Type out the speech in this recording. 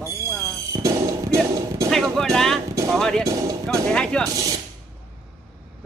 Bóng điện hay còn gọi là pháo hoa điện. Các bạn thấy hay chưa?